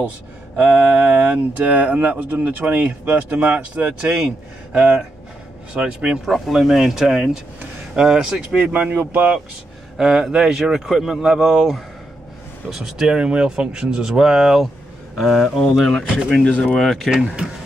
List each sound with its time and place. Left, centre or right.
0.6 s speech: right
5.8 s speech: centre
6.2 s speech: centre
8.7 s speech: right
9.9 s speech: centre
16.4 s speech: centre
16.8 s speech: centre
17.1 s speech: centre